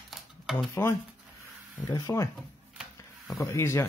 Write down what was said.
I want to fly and go fly. I've got EzOut